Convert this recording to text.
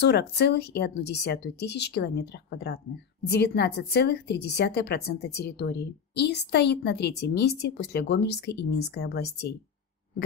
40,1 тысяч километров квадратных, 19,3% территории, и стоит на третьем месте после Гомельской и Минской областей.